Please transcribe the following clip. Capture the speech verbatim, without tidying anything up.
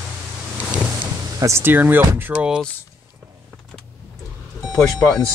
Has steering wheel controls, a push button.